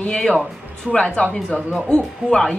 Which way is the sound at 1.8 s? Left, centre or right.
Left.